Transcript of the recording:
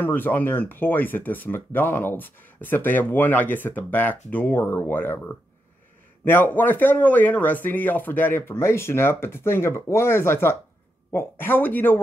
On their employees at this McDonald's, except they have one, I guess, at the back door or whatever. Now, what I found really interesting, he offered that information up, but the thing of it was, I thought, well, how would you know